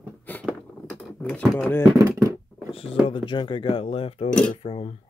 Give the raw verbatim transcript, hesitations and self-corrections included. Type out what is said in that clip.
That's about it. This is all the junk I got left over from